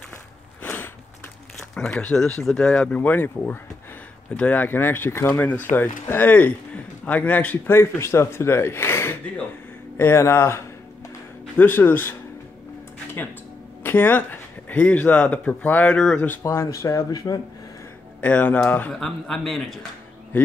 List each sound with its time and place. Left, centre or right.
0.6 s a sound: left
1.8 s speech: centre
7.7 s speech: left
11.5 s speech: left
13.8 s speech: left
16.4 s speech: left
18.2 s speech: left
18.9 s a man's voice: centre